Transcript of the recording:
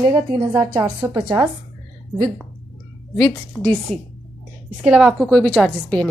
मिलेगा 3450 with DC। इसके अलावा आपको कोई भी चार्जेस पे नहीं।